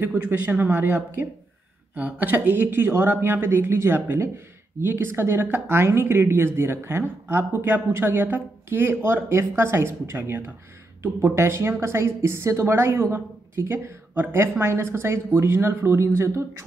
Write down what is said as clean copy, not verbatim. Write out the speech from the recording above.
कुछ क्वेश्चन हमारे आपके। अच्छा एक चीज़ और आप यहाँ पे देख लीजिए, आप पहले ये किसका दे रखा है, आयनिक रेडियस दे रखा है ना। आपको क्या पूछा गया था, के और एफ का साइज पूछा गया था, तो पोटेशियम का साइज इससे तो बड़ा ही होगा, ठीक है, और एफ माइनस का size original fluorine से तो